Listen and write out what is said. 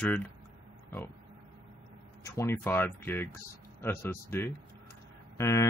25 gigs SSD. And